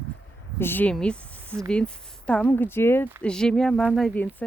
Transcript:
Ziemi, więc tam, gdzie ziemia ma najwięcej.